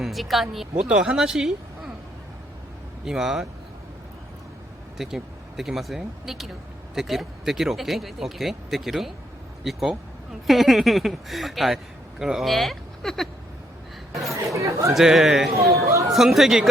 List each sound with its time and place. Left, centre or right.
0.0 s speech: centre
0.9 s speech: centre
1.1 s a woman's voice: centre
3.0 s speech: centre
4.9 s speech: centre
12.5 s speech: centre
14.5 s speech: right
14.9 s speech: centre
15.5 s speech: right
16.0 s speech: centre